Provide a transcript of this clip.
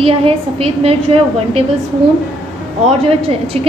लिया है। सफ़ेद मिर्च जो है 1 टेबल स्पून और जो है चिकन।